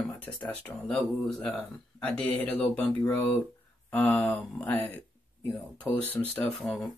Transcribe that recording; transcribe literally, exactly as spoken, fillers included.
My testosterone levels. Um, I did hit a little bumpy road. Um, I, you know, post some stuff on